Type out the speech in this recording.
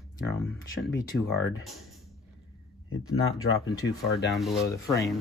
Shouldn't be too hard. It's not dropping too far down below the frame.